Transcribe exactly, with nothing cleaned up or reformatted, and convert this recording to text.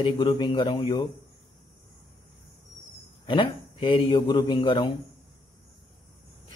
Grouping गरौँ यो हैन, फेरि यो grouping गरौँ।